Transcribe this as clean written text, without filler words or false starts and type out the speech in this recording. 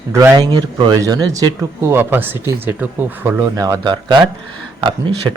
ড্রয়িংয়ের প্রয়োজনে যেটুকু অপাসিটি, যেটুকু ফ্লো নেওয়া দরকার আপনি সেটুকু।